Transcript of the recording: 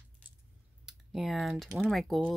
And one of my goals